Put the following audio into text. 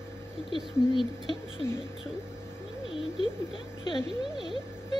You just need attention, that's all. Yeah, you do, don't you? Yeah.